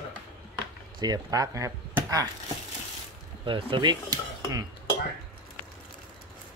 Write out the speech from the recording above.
เสียบปลั๊กนะครับ อ่ะ เปิดสวิตช์